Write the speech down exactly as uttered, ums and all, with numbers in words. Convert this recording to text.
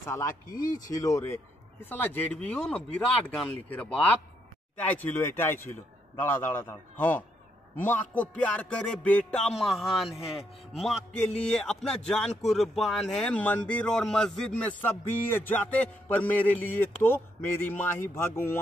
শালা কি ছিল রে, কি শালা জেডবিও না বিরাট গান লিখে রে বাপ। এটাই ছিল, এটাই ছিল। দাঁড়া দাঁড়া দাঁড়া, हाँ, माँ को प्यार करे बेटा महान है, माँ के लिए अपना जान कुर्बान है, मंदिर और मस्जिद में सब भी ये जाते, पर मेरे लिए तो मेरी माँ ही भगवान।